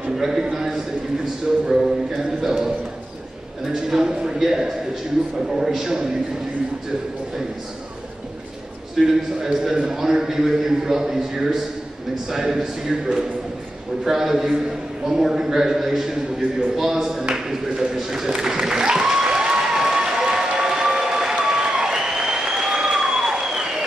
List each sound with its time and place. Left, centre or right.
0.1 s a man's voice: centre
9.0 s a man's voice: centre
14.0 s a man's voice: centre
17.5 s a sound: centre